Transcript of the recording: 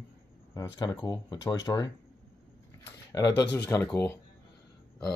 That's kind of cool with Toy Story. And I thought this was kind of cool.